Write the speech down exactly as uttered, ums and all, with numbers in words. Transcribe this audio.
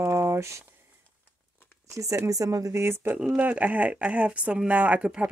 Gosh. She sent me some of these, but look, I have I have some now. I could probably